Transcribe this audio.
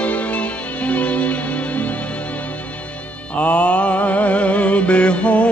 I'll be home.